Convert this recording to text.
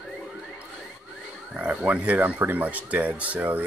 Alright, one hit, I'm pretty much dead, so the